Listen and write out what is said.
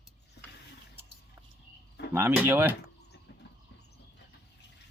หมาไม่เกี่ยวเว้ย